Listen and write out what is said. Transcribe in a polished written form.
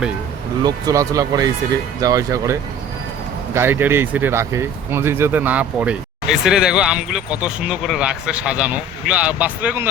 লোক চলাচলা করে এই সাইডে, যাওয়া আসা করে, গাড়ি টাড়ি এই সাইডে রাখে, কোনো জিনিস যাতে না পড়ে। এই সাইডে দেখো আমগুলো কত সুন্দর করে রাখছে সাজানো, এগুলো বাস্তবে কিন্তু।